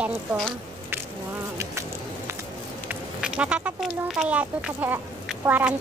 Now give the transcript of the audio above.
Ko. Yan. Nakakatulong kaya ito sa quarantine.